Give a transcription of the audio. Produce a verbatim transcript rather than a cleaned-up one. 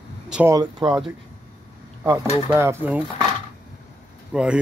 Toilet project, outdoor bathroom right here.